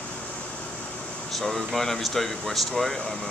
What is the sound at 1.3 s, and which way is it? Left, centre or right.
Speech, centre.